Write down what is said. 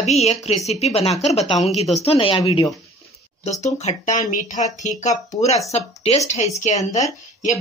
अभी एक रेसिपी बनाकर बताऊंगी दोस्तों, नया वीडियो। दोस्तों खट्टा मीठा तीखा पूरा सब टेस्ट है इसके अंदर। ये।